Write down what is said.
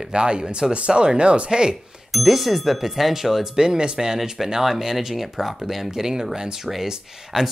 Value. And so the seller knows, hey, this is the potential. It's been mismanaged, but now I'm managing it properly. I'm getting the rents raised. And